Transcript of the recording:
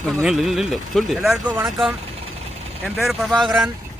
நில்லு, நில்லு, சொல்லு. எல்லாருக்கும் வணக்கம். என் பேர் பிரபாகரன்.